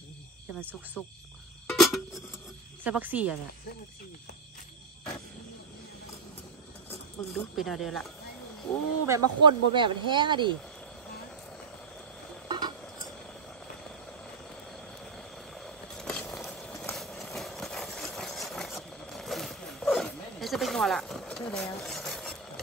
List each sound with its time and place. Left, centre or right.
1.7 s music: centre
2.8 s speech: centre
6.9 s speech: centre
9.0 s speech: centre
12.4 s a sound: centre
14.7 s a sound: centre